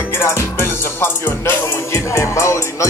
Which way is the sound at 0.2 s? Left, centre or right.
Left.